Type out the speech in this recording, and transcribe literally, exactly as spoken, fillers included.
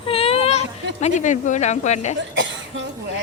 มันจะเป็นผู้ของคนเด้อ.